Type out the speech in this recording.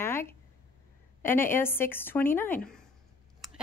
And it is $6.29.